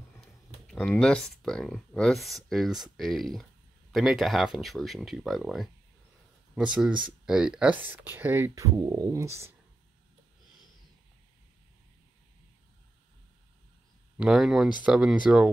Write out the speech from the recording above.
And this thing, this is a, they make a half-inch version too, by the way. This is a SKTools 9170